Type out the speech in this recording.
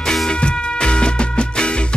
(no speech)